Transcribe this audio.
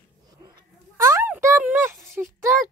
I'm the Mr.